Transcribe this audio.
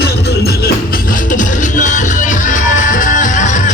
हात भरून आलोया.